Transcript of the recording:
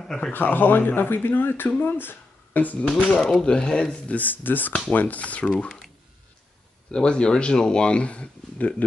How long have we been on it? 2 months? And those are all the heads this disc went through. That was the original one. The